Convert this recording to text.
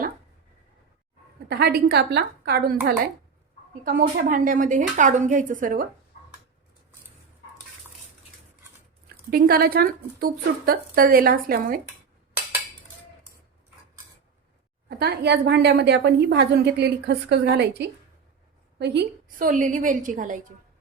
आता हा डिंक आपला काढून झालाय. एका मोठ्या भांड्यामध्ये हे काढून घ्यायचं सर्व. डिंकाला छान तूप सुटतं तळलेला असल्यामुळे. आता याच भांड्यामध्ये आपण ही भाजून घेतलेली खसखस घालायची व ही सोललेली वेलची घालायची.